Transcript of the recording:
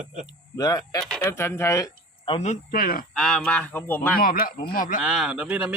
เดี๋ยวเอสชันชัยเอานึกช่วยนะ มาของผมบ้าง ผมมอบแล้ว ผมมอบแล้ว เดี๋ยวพี่